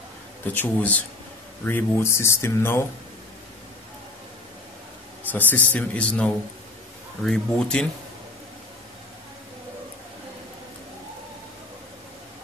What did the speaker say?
To choose reboot system now. So system is now rebooting.